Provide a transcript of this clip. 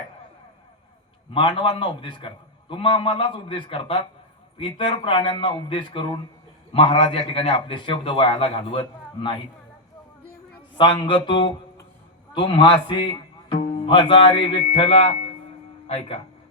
मानवांना उपदेश करतात, तुम्हा आम्हालाच उपदेश करतात. इतर प्राण्यांना उपदेश करून महाराज या ठिकाणी आपले शब्द वायाला घालवत नाहीत. सांगतो तुम्हासी भजारी विठ्ठला. ऐका.